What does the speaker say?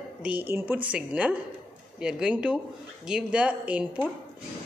The input signal, we are going to give the input.